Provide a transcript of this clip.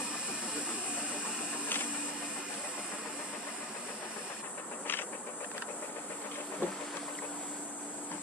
(no speech)